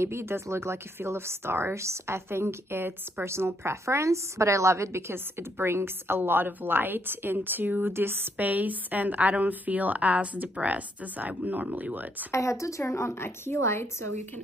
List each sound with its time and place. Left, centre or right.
0.0 s speech: right
7.8 s a woman's voice: right
12.3 s speech: left